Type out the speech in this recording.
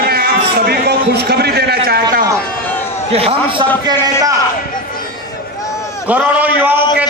मैं आप सभी को खुशखबरी देना चाहता हूं कि हम सबके नेता, करोड़ों युवाओं के।